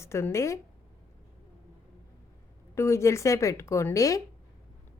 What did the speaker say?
వస్తుంది. 2 విజిల్సే పెట్టుకోండి.